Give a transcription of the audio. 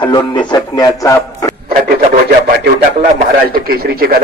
हलवून निसटण्याचा छातीचा बोजा पाठीव टाकला. महाराष्ट्र केसरीची.